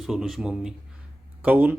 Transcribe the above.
सोनूची mummy. काऊन?